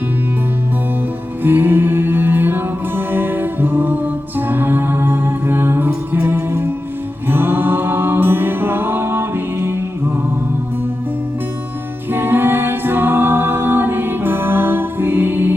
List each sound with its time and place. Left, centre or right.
1.5 s music: right
7.3 s mantra: right
12.1 s a capella: right